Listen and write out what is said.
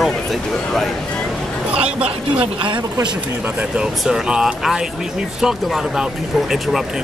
If they do it right. But I have a question for you about that, though, sir. We've talked a lot about people interrupting.